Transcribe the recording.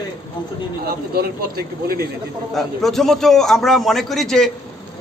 অংশ নিয়ে নির্বাচন। দলের পথটা একটু বলে নিন। প্রথমত আমরা মনে করি যে